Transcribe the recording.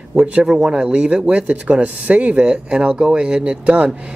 Whichever one I leave it with, it's going to save it, and I'll go ahead and it's done.